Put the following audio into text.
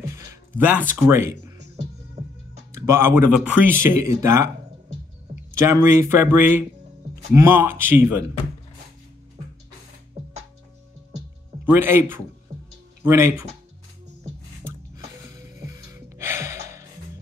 That's great. But I would have appreciated that January, February, March even. We're in April. We're in April.